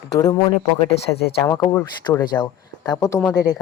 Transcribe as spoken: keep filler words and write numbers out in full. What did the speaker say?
ডোরেমনের পকেটের সাইজে জামা কাপড় স্টোরে যাও। তারপর তোমাদের এখানে।